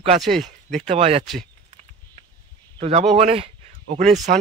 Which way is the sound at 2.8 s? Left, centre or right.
Right.